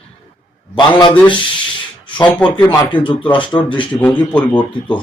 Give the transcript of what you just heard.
বাংলাদেশ সম্পর্কে মার্কিন যুক্তরাষ্ট্রের দৃষ্টিভঙ্গি পরিবর্তিত।